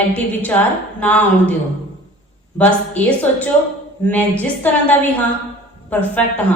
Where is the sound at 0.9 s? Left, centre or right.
Centre.